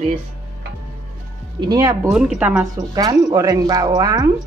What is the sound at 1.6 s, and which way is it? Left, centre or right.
Speech, centre.